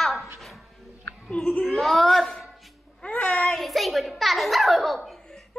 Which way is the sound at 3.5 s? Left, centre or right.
Centre.